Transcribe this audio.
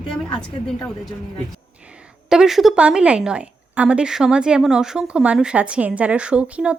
আমি আজকের দিনটা ওদের জন্যই রাখি। তবে শুধু পামেলাই নয়, আমাদের সমাজে এমন অসংখ্য মানুষ আছেন যারা শৌখিনতা।